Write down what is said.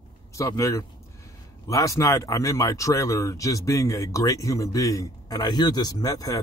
What's up, nigga? Last night, I'm in my trailer just being a great human being, and I hear this meth head.